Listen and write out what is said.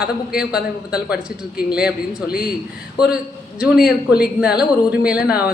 கதை புக்கே உட்காந்து எப்போ பார்த்தாலும் படிச்சுட்டு இருக்கீங்களே அப்படின்னு சொல்லி ஒரு ஜூனியர் கொலீக்னால ஒரு உரிமையில் நான்.